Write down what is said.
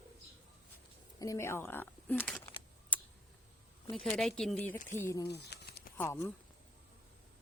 อันนี้ไม่ออกแล้ว ไม่เคยได้กินดีสักทีนึง หอม